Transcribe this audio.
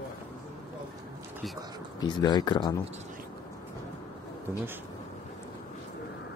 Пизда экрану. Думаешь?